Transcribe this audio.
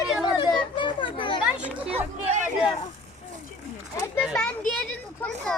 Ben şunu koklayamadım. Ben diğerini.